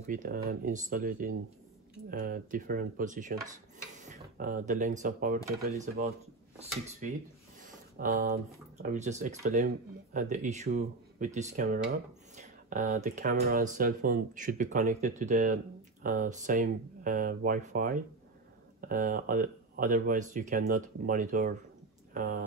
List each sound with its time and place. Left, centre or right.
0.0 s speech: right
7.6 s a sound: right
8.8 s speech: right